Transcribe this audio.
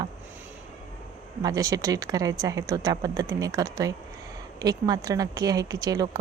माझ्याशी ट्रीट करायचं आहे तो त्या पद्धतीने करतो आहे. एक मात्र नक्की आहे की जे लोक.